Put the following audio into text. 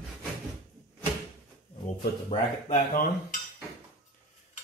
And we'll put the bracket back on.